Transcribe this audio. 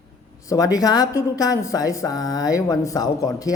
สวัสดีครับทุกท่านสายสายวันเสาร์ก่อนเที่ยง